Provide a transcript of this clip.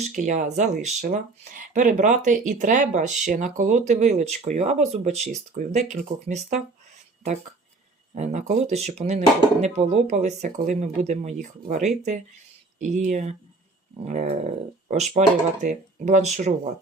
Я залишила, перебрати і треба ще наколоти вилочкою або зубочисткою. В декількох містах так наколоти, щоб вони не полопалися, коли ми будемо їх варити і ошпарювати, бланширувати.